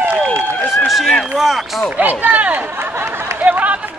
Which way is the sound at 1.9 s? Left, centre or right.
Right.